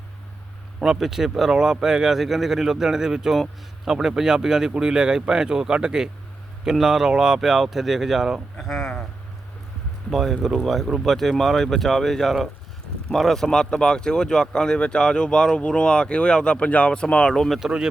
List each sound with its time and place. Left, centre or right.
0.8 s speech: centre
8.5 s speech: centre
10.1 s speech: centre